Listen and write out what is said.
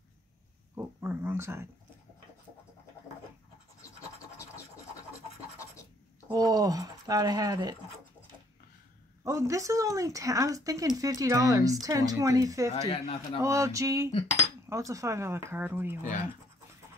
Oh, we're on the wrong side. Oh, thought I had it. Oh, this is only 10. I was thinking $50. 10, 20, 50. I got nothing on OLG. Oh, it's a $5 card. What do you want?